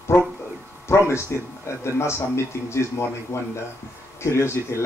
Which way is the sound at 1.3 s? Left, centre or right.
Left.